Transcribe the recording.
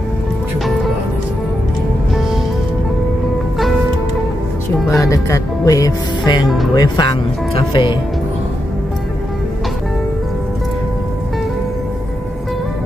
Cuba dekat Wefang Cafe.